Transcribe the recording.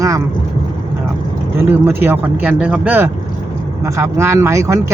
งาม นะครับอย่าลืมมาเที่ยวขอนแก่นเด้อครับเด้อ นะครับ งานไหมขอนแก่น